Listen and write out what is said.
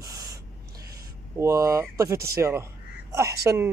وطفت السيارة. أحسن.